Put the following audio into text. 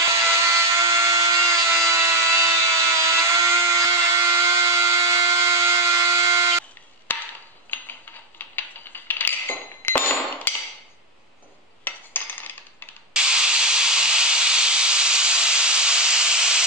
(no speech)